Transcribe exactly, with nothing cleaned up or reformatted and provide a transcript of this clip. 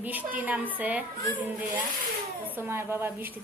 বৃষ্টি নামছে দুদিন দিয়া, তো সময় বাবা বৃষ্টি।